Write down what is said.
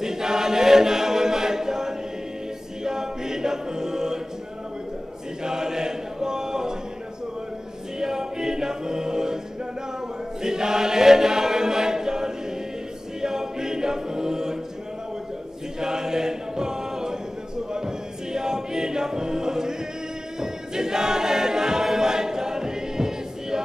Sihlale nawe mayidali, siyaphinda futhi. Sihlale nawe, siyaphinda futhi. Sihlale nawe mayidali, siyaphinda futhi. Sihlale nawe, siyaphinda futhi. Sihlale nawe mayidali.